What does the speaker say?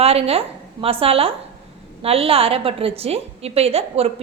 பாருங்கள், மசாலா நல்லா அரைப்பட்டுருச்சு. இப்போ இதை ஒரு